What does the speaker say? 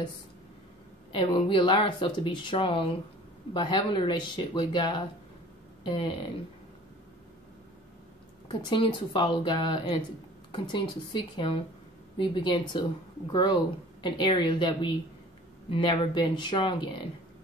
And when we allow ourselves to be strong by having a relationship with God and continue to follow God and to continue to seek Him, we begin to grow in areas that we never been strong in.